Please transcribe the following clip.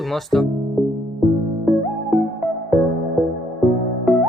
મસ્ત.